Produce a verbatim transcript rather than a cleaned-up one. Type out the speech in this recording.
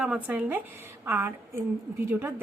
আমার চ্যানেলে। আর ভিডিওটা।